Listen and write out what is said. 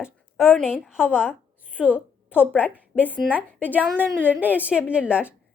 Örneğin hava, su, toprak, besinler ve canlıların üzerinde yaşayabilirler.